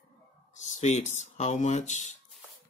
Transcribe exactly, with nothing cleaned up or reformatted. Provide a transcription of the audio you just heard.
Sweets, how much?